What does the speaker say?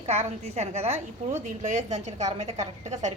కారం తీసాను కదా, ఇప్పుడు దీంట్లో వేసి దంచిన కారం అయితే కరెక్ట్గా.